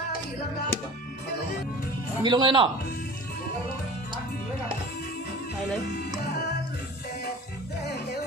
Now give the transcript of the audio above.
มีลงเลยเนาะ ไปเลย